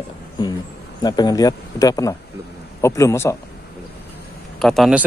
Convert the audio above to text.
Nah, pengen lihat, udah pernah? Belum. Oh, belum, masa? Katanya sih.